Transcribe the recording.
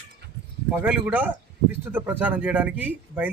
పగలు కూడా విస్తృత ప్రచారం చేయడానికి.